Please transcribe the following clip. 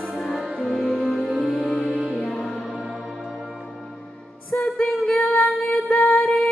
Setia. Setinggi langit dari.